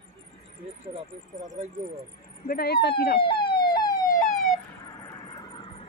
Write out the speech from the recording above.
एक तरफ, एक तरफ रख दो। बेटा, एक तरफ ही रहो।